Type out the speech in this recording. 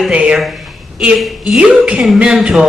There, if you can mentor.